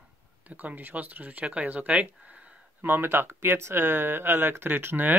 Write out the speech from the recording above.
Tylko gdzieś ostrość ucieka, jest ok. Mamy tak, piec elektryczny.